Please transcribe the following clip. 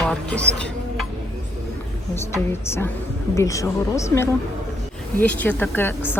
Вартість. Ось дивіться, більшого розміру. Є ще таке.